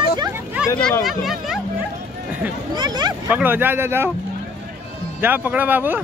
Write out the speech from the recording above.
दे दो बाबू को, पकड़ो, जा जा जाओ जाओ पकड़ो बाबू।